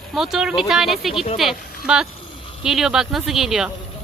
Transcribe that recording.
Motorun bir tanesi gitti. Bak geliyor, bak nasıl geliyor.